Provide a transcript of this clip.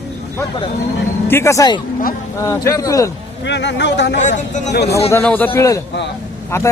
ती कसं आहे? किती पिळल? 9 10 9. 9 10 9 10 पिळल. आता.